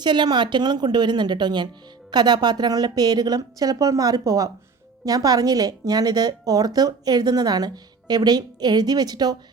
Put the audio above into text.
ചില മാറ്റങ്ങളും കൊണ്ടുവരുന്നുണ്ട് കേട്ടോ ഞാൻ. കഥാപാത്രങ്ങളുടെ പേരുകളും ചിലപ്പോൾ മാറിപ്പോവാം. ഞാൻ പറഞ്ഞില്ലേ, ഞാനിത് ഓർത്ത് എഴുതുന്നതാണ്. എവിടെയും എഴുതി വെച്ചിട്ടോ.